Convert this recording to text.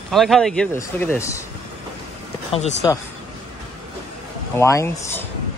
I like how they give this. Look at this. Comes with stuff. Lines.